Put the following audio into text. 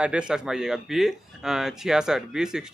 Address search मारिएगा B66 B।